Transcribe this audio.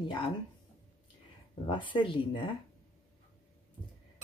Janë vaseline.